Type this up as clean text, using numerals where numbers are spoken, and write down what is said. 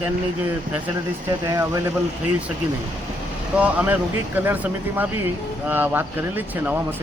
સ્કેનની જે ફેસિલિટીઝ છે તે અવેલેબલ થઈ શકી નહીં. તો અમે રોગી કલ્યાણ સમિતિમાં બી વાત કરેલી જ છે નવા મશીન.